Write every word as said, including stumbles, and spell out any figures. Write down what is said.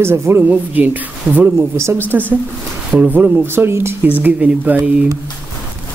The volume of chinthu, volume of a substance or volume of solid is given by.